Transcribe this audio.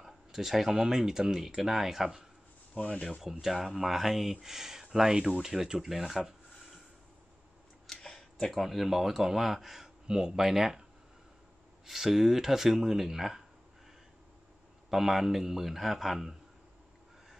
จะใช้คำว่าไม่มีตำหนิก็ได้ครับ เพราะเดี๋ยวผมจะมาให้ ไล่ดูทีละจุดเลยนะครับ แต่ก่อนอื่นบอกไว้ก่อนว่าหมวกใบเนี้ย ถ้าซื้อมือหนึ่งนะ ประมาณ 15,000